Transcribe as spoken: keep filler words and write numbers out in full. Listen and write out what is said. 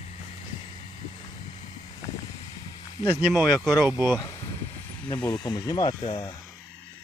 Не знімав я коров, бо не було кому знімати, а.